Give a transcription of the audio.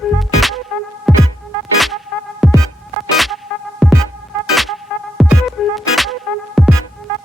(no speech)